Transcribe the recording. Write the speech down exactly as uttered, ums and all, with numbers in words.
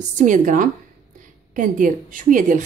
ستمية غرام. كندير شوية ديال.